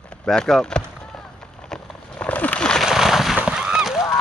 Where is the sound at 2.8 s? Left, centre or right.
Centre.